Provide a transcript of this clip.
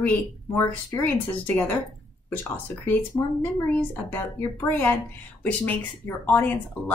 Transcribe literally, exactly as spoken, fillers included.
Create more experiences together, which also creates more memories about your brand, which makes your audience love.